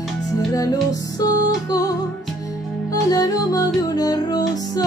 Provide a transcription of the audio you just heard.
Cierra los ojos al aroma de una rosa.